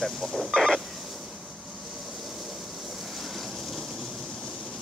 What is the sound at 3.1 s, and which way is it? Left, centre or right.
Vehicle, centre.